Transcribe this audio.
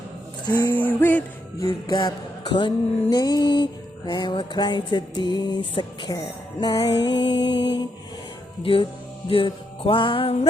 ชีวิตอยู่กับคนนี้ แม้ว่าใครจะดีสักแค่ไหน หยุดหยุดความ